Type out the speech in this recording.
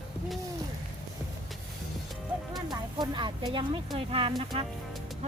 ที่ เพื่อนๆหลายคนอาจจะยังไม่เคยทานนะคะ